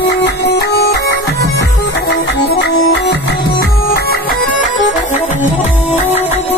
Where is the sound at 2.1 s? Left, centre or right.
Left.